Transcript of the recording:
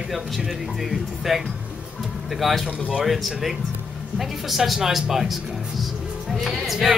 The opportunity to thank the guys from Bavarian Select. Thank you for such nice bikes, guys. It's very